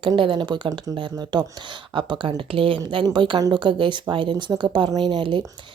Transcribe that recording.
Day തന്നെ പോയി കണ്ടിട്ടുണ്ടായിരുന്നു കേട്ടോ. അപ്പോൾ കണ്ടിട്ടില്ലേ, എന്തായാലും പോയി കണ്ടൊക്കെ ഗൈസ്. വയലൻസ് എന്നൊക്കെ പറഞ്ഞു കഴിഞ്ഞാൽ.